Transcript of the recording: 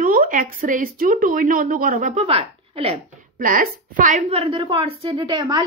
X raise to 2-ന് ഒന്ന് കുറവ്, അപ്പൊ 1 അല്ലെ? പ്ലസ് 5 എന്ന് പറയുന്നത് ഒരു കോൺസ്റ്റന്റ് ടേമാ.